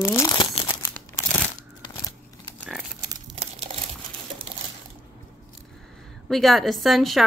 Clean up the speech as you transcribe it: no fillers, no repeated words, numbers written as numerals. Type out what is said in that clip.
We got a Sun